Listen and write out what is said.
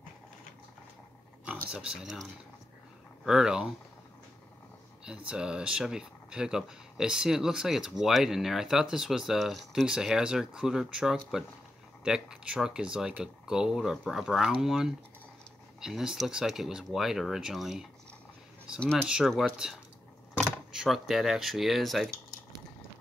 Oh, it's upside down. Ertl. It's a Chevy pickup. See, it looks like it's white in there. I thought this was the Dukes of Hazzard cooter truck, but that truck is like a gold or a brown one. And this looks like it was white originally. So I'm not sure what truck that actually is. I